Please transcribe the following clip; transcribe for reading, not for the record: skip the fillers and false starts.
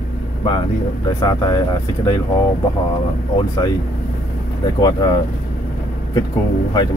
បាទនេះដោយសារតែសេចក្តីល្អរបស់អូនស្រីដែលគាត់គិតគូរហើយ។